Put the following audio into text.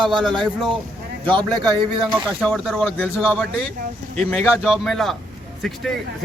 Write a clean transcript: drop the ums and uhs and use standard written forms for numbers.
వాళ్ళ లైఫ్లో జాబ్ లేక ఏ విధంగా కష్టపడతారో వాళ్ళకి తెలుసు కాబట్టి ఈ mega job Mela 60.